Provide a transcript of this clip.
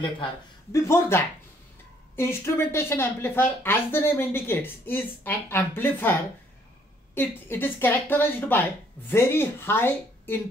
Amplifier. Before that, instrumentation amplifier, as the name indicates, is an amplifier. It is characterized by very high